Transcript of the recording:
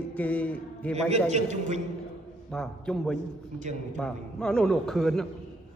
គេវាយចែក ជាងជុំវិញ បាទជុំវិញ អញ្ចឹង បាទមកនោះខឿន។